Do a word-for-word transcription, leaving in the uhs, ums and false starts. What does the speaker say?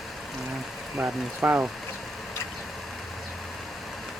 อ่าบาดนี้เฝ้า